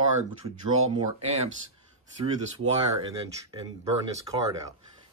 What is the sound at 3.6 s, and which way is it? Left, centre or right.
Speech, centre.